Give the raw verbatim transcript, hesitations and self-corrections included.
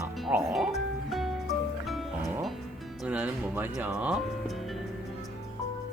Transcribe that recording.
어? 어? 은하는 뭐 마셔?